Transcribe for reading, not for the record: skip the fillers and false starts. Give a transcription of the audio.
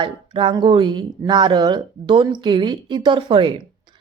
रांगोळी, नारळ, 2 केळी, इतर फळे.